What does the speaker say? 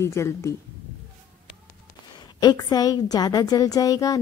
जल्दी। एक साइड ज़्यादा जल जाएगा।